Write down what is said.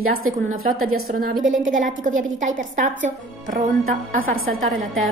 Con una flotta di astronavi dell'ente galattico Viabilità Iperspazio pronta a far saltare la Terra.